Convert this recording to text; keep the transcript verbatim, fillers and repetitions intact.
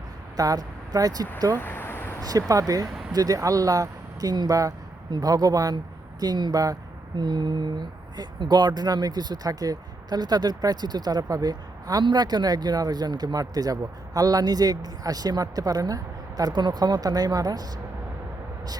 তার প্রায়শ্চিত্ত সে পাবে। যদি আল্লাহ কিংবা ভগবান কিংবা গড নামে কিছু থাকে, তাহলে তাদের প্রায়শ্চিত্ত তারা পাবে। আমরা কেন একজন আরেকজনকে মারতে যাব? আল্লাহ নিজে আসে মারতে পারে না? তার কোনো ক্ষমতা নাই মারার?